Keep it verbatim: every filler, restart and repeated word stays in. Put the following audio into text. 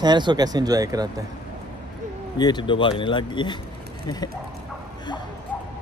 इसको कैसे एंजॉय कराता है। ये टिड्डो भागने लग गई है।